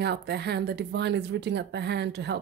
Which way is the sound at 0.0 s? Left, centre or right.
Right.